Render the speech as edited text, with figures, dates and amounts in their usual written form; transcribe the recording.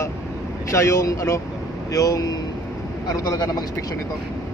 Siya yung ano talaga na mag-inspection nito.